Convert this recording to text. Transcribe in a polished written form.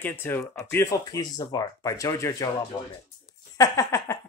Into a beautiful pieces of art by Jojo Joe Moment.